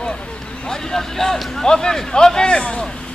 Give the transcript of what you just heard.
Aferin, aferin.